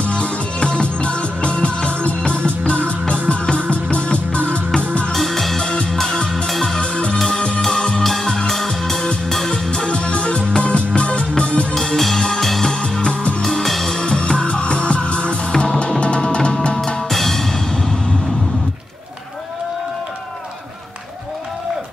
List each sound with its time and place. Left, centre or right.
0.0 s music: left
5.1 s music: centre
6.8 s music: left
9.8 s music: left
11.7 s music: centre
12.8 s music: left
13.4 s music: centre; by 16.5 s left
17.1 s music: centre